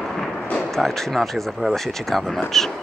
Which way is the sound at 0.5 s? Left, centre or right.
Centre.